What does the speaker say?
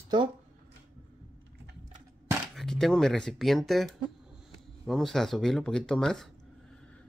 Listo. Aquí tengo mi recipiente. Vamos a subirlo un poquito más.